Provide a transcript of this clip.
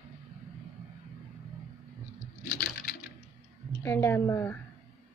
And.